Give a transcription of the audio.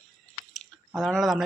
അതാണല്ലോ നമ്മൾ.